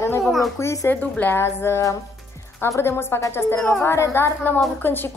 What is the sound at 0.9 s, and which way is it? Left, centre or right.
Speech, left.